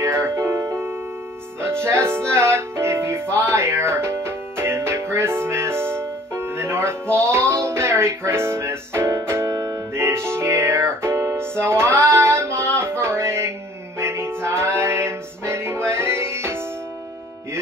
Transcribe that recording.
The chestnut, if you fire, in the Christmas, in the North Pole, Merry Christmas this year. So I'm offering many times, many ways.